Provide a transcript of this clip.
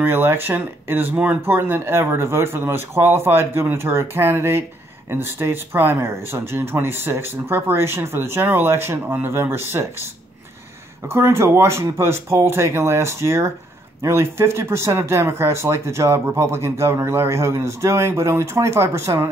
Re-election, it is more important than ever to vote for the most qualified gubernatorial candidate in the state's primaries on June 26th in preparation for the general election on November 6th. According to a Washington Post poll taken last year, nearly 50% of Democrats like the job Republican Governor Larry Hogan is doing, but only 25% on